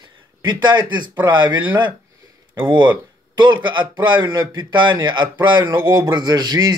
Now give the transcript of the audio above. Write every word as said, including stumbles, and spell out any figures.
Питайтесь правильно, вот. Только от правильного питания, от правильного образа жизни.